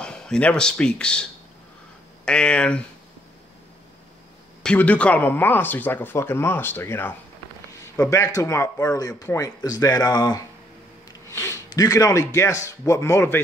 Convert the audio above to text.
He never speaks. And people do call him a monster. He's like a fucking monster, you know. But back to my earlier point is that you can only guess what motivates.